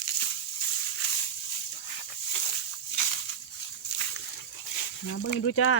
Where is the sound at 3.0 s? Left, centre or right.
Left.